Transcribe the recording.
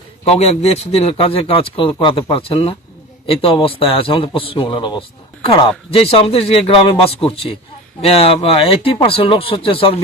কাউকে 100 দিনের কাজে কাজ করাতে পারছেন না। এই তো অবস্থায় আছে আমাদের পশ্চিমবাংলার অবস্থা খারাপ। যে আমাদের যে গ্রামে বাস করছি, 80% লোক হচ্ছে স্যার।